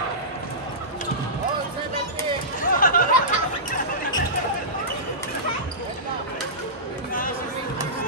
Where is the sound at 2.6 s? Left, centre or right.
Left.